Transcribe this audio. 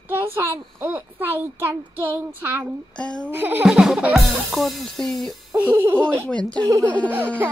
ก็ฉันอึใส่กางเกงฉัน เอ้าก็ไปล้างก้นสิโอ้ยเหม็นจังเลย